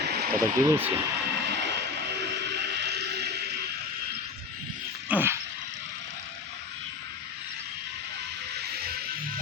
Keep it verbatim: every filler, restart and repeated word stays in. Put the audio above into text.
কথা কি বলছি?